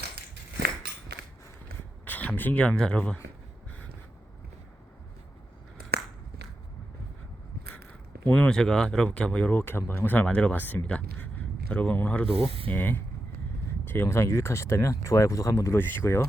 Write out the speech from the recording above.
참 신기합니다, 여러분. 오늘은 제가 여러분께 한번 이렇게 한번 영상을 만들어 봤습니다. 여러분 오늘 하루도 제 영상 유익하셨다면 좋아요, 구독 한번 눌러주시고요.